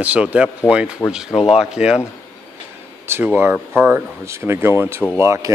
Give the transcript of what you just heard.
And so at that point, we're just going to lock in to our part. We're just going to go into a lock-in.